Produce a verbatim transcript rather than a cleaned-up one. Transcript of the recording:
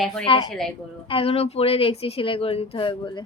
এখন এটা সেলাই করবো। এখনো পরে দেখছি সেলাই করে দিতে হবে বলে।